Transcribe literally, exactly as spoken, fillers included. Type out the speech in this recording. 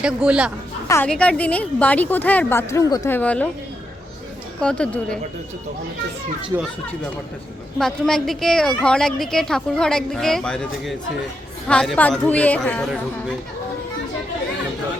এটা গোলা। আগেকার দিনে বাড়ি কোথায় আর বাথরুম কোথায় বলো, কত দূরে। ব্যাপারটা হচ্ছে তখন হচ্ছে সূচি অসুচি ব্যাপারটা ছিল। বাথরুম একদিকে, ঘর একদিকে, ঠাকুর ঘর একদিকে। হ্যাঁ, বাইরে থেকে এসে বাইরে হাত পা ধুয়ে, হ্যাঁ, হ্যাঁ, তারপরে ঢুকবে। এখন তো।